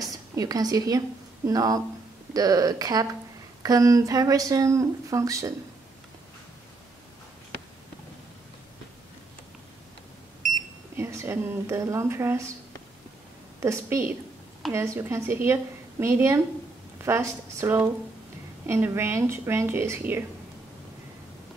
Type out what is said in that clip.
You can see here now the cap comparison function. Yes, and the long press, the speed. Yes, you can see here, medium, fast, slow, and the range is here.